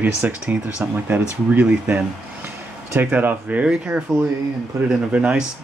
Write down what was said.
A 16th or something like that. It's really thin. Take that off very carefully and put it in a very nice